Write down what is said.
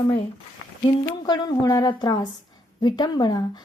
हिंदूंकडून होणारा त्रास, विटंबना.